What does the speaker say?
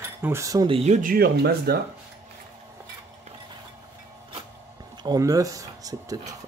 Donc ce sont des iodures Mazda. En neuf, c'est peut-être